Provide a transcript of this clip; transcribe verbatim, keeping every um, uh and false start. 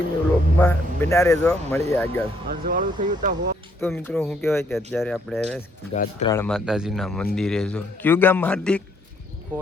વ્લોગમાં બિના રહેજો, મળીએ આગળ. તો મિત્રો, શું કહેવાય કે અત્યારે આપણે આવ્યા ગાત્રાળ માતાજીના મંદિરે. જો, કયું ગામ હાર્દિક?